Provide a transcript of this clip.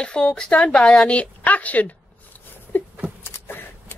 Folks, stand by, Annie. Action!